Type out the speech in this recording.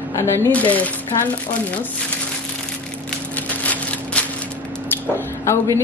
And I need the scallions. I will be